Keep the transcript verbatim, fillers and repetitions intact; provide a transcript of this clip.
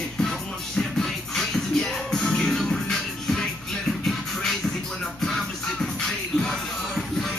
Oh, I'm champagne crazy, yeah. Get him another drink, let him get crazy. When I promise it be faded.